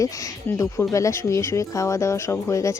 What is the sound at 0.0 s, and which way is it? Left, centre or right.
A woman's voice, left.